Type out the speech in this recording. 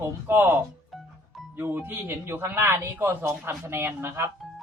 ผมก็ อยู่ที่เห็นอยู่ข้างหน้านี้ก็ 2,000 คะแนนนะครับ